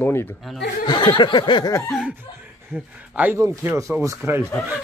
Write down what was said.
No need. No. I don't care subscribe.